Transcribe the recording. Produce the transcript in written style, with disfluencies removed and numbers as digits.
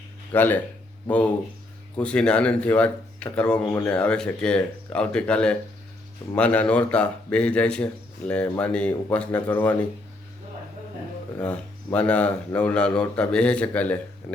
કાલે બહુ ખુશી અને આનંદથી વાત કરવામાં મને આવે છે કે આવતીકાલે માના નોરતા બેસી જાય છે, એટલે માની ઉપાસના કરવાની. હા, માના નવના નોરતા બેસે છે કાલે. અને.